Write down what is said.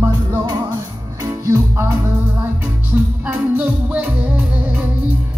My Lord, you are the light, truth, and the way.